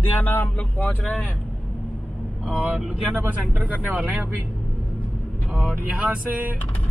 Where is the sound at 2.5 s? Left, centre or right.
Right.